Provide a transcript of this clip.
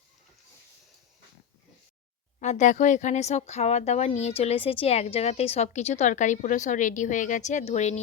আর দেখো এখানে সব খাবার দাবার নিয়ে চলে এসেছি, এক জায়গাতেই সব কিছু তরকারি পুরো সব রেডি হয়ে গেছে, ধরে নিয়ে।